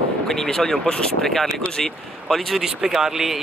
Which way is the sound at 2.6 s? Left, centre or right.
Centre.